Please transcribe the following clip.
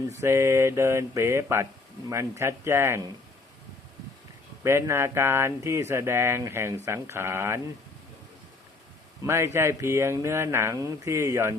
เซเดินเป๋ปัดมันชัดแจ้ง เป็นอาการที่แสดงแห่งสังขาร ไม่ใช่เพียงเนื้อหนังที่หย่อน